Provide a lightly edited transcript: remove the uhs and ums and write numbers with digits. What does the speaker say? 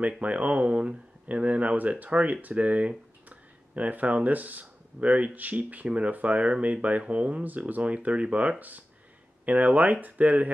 Make my own, and then I was at Target today and I found this very cheap humidifier made by Holmes. It was only 30 bucks, and I liked that it